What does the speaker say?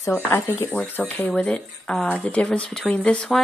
So I think it works okay with it. The difference between this one